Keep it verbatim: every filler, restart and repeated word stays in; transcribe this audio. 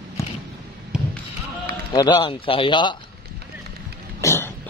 Edan saya.